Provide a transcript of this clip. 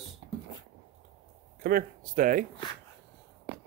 Come here. Stay.